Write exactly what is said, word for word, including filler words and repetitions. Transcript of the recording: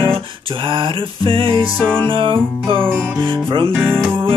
To hide her face, oh no, oh, from the world.